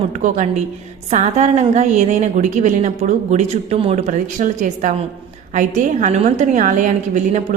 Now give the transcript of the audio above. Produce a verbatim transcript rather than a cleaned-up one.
ముట్టుకోకండి. సాధారణంగా ఏదైనా గుడికి వెళ్ళినప్పుడు గుడి చుట్టూ మూడు ప్రదక్షిణలు చేస్తాము. అయితే హనుమంతుని ఆలయానికి వెళ్ళినప్పుడు.